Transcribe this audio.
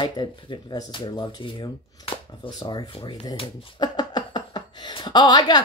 That confesses their love to you. I feel sorry for you then. Oh, I got